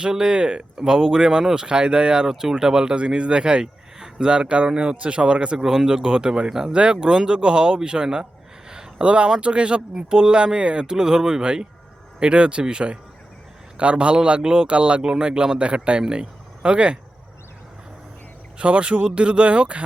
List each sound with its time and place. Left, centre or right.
0.0 s speech: centre
6.5 s speech: centre
6.7 s speech: right
18.6 s speech: right